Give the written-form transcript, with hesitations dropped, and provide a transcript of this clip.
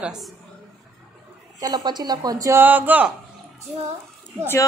સરસ. ચલો, પછી લખો જગ. જ. જ.